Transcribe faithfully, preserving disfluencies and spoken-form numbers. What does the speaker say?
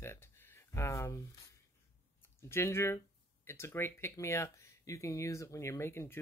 It. Um, ginger, it's a great pick-me-up. You can use it when you're making juice.